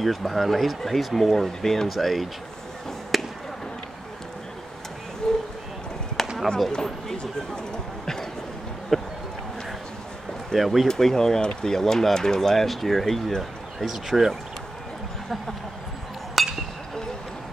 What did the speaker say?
Years behind me. He's more Ben's age. I believe. Yeah, we hung out at the alumni deal last year. He's a trip.